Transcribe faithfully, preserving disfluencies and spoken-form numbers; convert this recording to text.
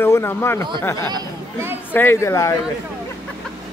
De una mano. Seis de la...